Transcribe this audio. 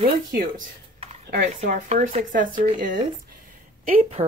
Really cute. All right, so our first accessory is a